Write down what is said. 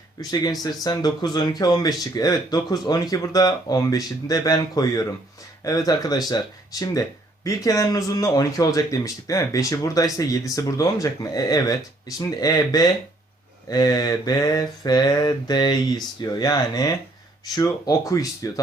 3'te genişletirsen 9, 12, 15 çıkıyor. Evet, 9, 12 burada, 15'ini de ben koyuyorum. Evet arkadaşlar, şimdi bir kenarın uzunluğu 12 olacak demiştik, değil mi? 5'i buradaysa 7'si burada olmayacak mı? Evet. Şimdi E, B, E, B, F, D'yi istiyor. Yani şu oku istiyor.